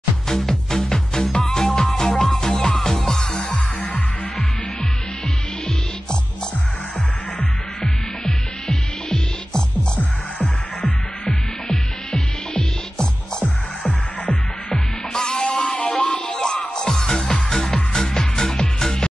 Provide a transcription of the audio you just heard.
(no speech)